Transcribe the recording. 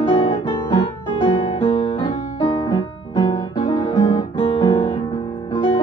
(no speech)